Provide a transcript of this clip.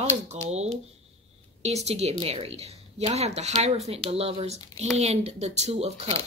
Y'all's goal is to get married. Y'all have the Hierophant, the Lovers, and the Two of Cups.